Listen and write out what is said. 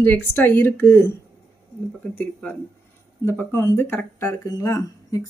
கொஞ்சம் எக்ஸ்ட்ரா இருக்குது. இந்த பக்கம் திருப்பி பாருங்க, இந்த பக்கம் வந்து கரெக்டாக இருக்குங்களா?